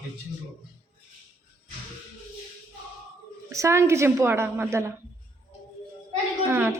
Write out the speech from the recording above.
సాంగ్కి చింపు ఆడ మధ్యలో.